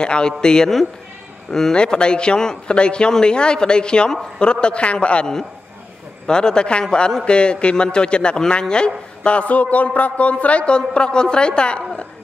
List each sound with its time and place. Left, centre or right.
0.0 s a man's voice: centre